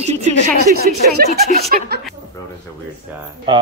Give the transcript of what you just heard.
Broden's a weird guy.